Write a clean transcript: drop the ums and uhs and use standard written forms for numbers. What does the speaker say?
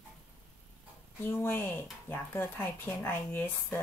因为雅各太偏爱约瑟。